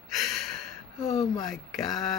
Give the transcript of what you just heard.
Oh my God.